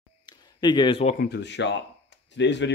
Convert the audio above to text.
Hey guys, welcome to the shop. Today's video